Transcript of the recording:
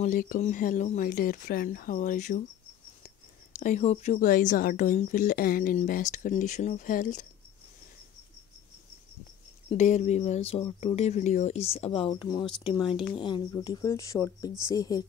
Alaikum, hello my dear friend, how are you? I hope you guys are doing well and in best condition of health. Dear viewers, our today video is about most demanding and beautiful short pixie hair.